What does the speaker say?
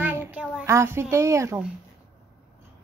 A fite ierum?